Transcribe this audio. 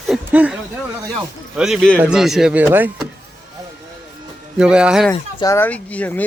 હજી બે. હજી છે બે ભાઈ. જો ભાઈ, આ હે ને ચાર આવી ગઈ છે.